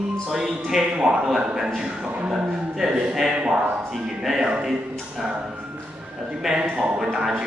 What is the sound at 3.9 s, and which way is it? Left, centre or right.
Speech, centre.